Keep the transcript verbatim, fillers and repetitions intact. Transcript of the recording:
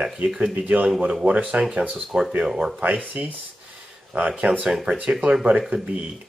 You could be dealing with a water sign, Cancer, Scorpio, or Pisces, uh, Cancer in particular, but it could be